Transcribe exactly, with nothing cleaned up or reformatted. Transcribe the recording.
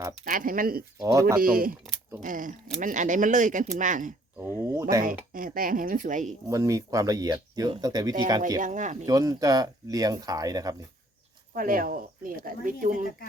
ตัดให้มัน อ๋อ ดูดี ตัดตรง เออให้มันอันไหนมันเลยกันขึ้นมาเนี่ย โอ้แต่ง บ่ให้เออแต่งให้มันสวยอีก มันมีความละเอียดเยอะตั้งแต่วิธีการเก็บ แต่งไว้อย่างงามอีก จนจะเรียงขายนะครับนี่ ก็แล้วนี่ก็ไปจุ่ม